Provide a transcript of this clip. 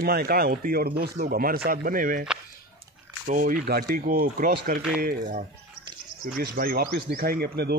सीमाएं कहाँ होती है और दोस्त लोग हमारे साथ बने हुए हैं। तो ये घाटी को क्रॉस करके योगेश भाई वापस दिखाएंगे अपने दोस्त।